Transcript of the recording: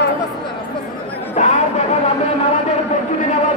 তার দেখা যাবে নামাজের প্রস্তুতি নেওয়ার।